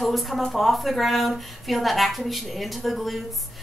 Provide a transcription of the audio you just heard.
Toes come up off the ground. Feel that activation into the glutes.